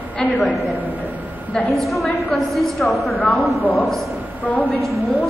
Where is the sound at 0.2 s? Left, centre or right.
Centre.